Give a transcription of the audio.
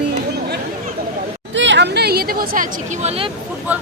তুই আমরা ইয়েতে বসে আছি, কি বলে, ফুটবল।